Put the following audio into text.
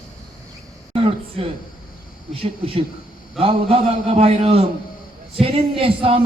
Örtüsü, ışık ışık, dalga dalga bayrağım, senin destanın.